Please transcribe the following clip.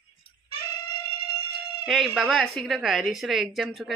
ଏଇ ବାବା, ଶୀଘ୍ର ଖା, ରିଷିର ଏକ୍ଜାମ୍।